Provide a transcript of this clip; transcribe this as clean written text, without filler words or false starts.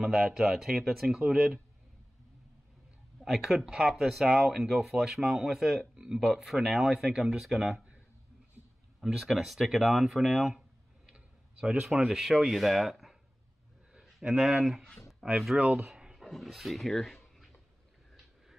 Of that tape that's included. I could pop this out and go flush mount with it, but for now I think I'm just gonna stick it on for now. So I just wanted to show you that. And then I've drilled, let me see here.